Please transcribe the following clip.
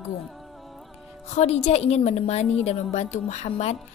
Khadijah ingin menemani dan membantu Muhammad.